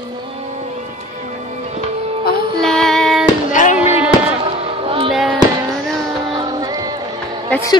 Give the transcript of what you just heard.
That's too.